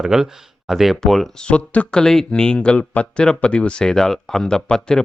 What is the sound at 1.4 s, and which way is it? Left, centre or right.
Speech, left.